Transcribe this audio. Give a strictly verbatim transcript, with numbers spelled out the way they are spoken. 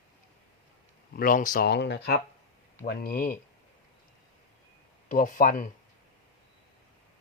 ลองสองนะครับ วันนี้ ตัวฟัน